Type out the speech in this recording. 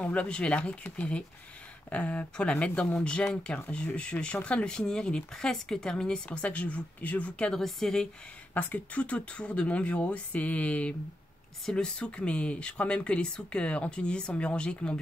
Enveloppe, je vais la récupérer pour la mettre dans mon junk. Je suis en train de le finir, il est presque terminé. C'est pour ça que je vous cadre serré, parce que tout autour de mon bureau, c'est le souk, mais je crois même que les souks en Tunisie sont mieux rangés que mon bureau.